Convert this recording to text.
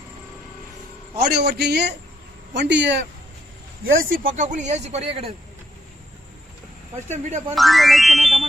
Audio working. வண்டி AC பக்கா cooling, AC குறையே கிடையாது. First time video பாருங்க, வீடியோ லைக் பண்ண, கமெண்ட்.